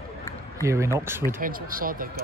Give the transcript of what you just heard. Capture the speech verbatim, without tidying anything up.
Here in Oxford. Depends what side they go.